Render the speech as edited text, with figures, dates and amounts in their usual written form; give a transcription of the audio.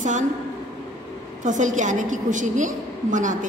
किसान फसल के आने की खुशी में मनाते।